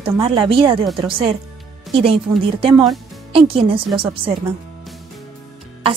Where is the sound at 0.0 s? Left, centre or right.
Centre.